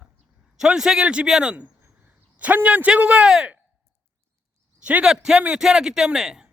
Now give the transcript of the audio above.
전 세계를 지배하는 천년 제국을 제가 대한민국에 태어났기 때문에.